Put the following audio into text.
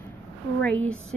Race.